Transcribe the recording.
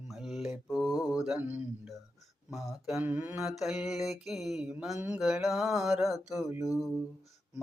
మల్లెపూదండ మా కన్న తల్లికి మంగళారతులు.